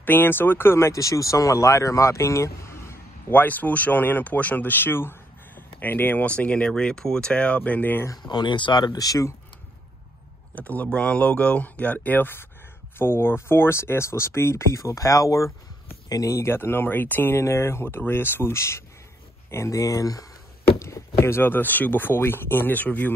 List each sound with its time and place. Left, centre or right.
0.0 s speech: left
1.0 s speech: left
3.3 s speech: left
6.2 s speech: left
8.9 s speech: left
10.5 s speech: left
14.8 s speech: left
16.5 s speech: left
17.4 s speech: left
19.5 s speech: left
21.2 s speech: left